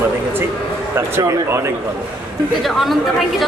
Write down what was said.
দেখেছি তার থেকে অনেক ভালো। কিন্তু অনন্ত ভাইকে।